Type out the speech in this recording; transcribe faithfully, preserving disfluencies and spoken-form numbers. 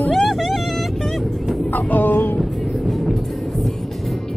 Uh-oh.